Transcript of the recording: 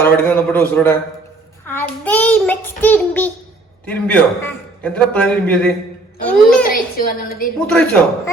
അവിടെ വന്നപ്പോ ഡോസറോടെ തിരുമ്പിയോ? എന്തിനാ തിരുമ്പിയത്? മൂത്രയിച്ചോ?